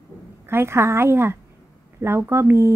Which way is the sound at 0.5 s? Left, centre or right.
Right.